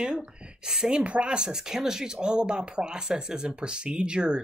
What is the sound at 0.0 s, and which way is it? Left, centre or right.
A woman's voice, centre.